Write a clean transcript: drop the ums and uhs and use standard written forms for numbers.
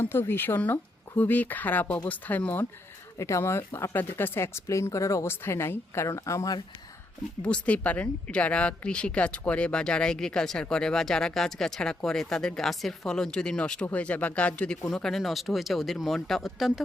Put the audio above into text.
অত্যন্ত বিষণ্ণ, খুবই খারাপ অবস্থায় মন। এটা আমার আপনাদের কাছে এক্সপ্লেইন করার অবস্থায় নাই, কারণ আমার বুঝতেই পারেন, যারা কৃষিকাজ করে বা যারা এগ্রিকালচার করে বা যারা গাছগাছাড়া করে, তাদের গাছের ফলন যদি নষ্ট হয়ে যায় বা গাছ যদি কোনো কারণে নষ্ট হয়ে যায়, ওদের মনটা অত্যন্ত।